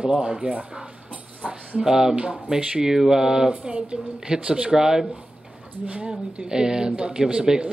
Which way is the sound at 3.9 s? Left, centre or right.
Right.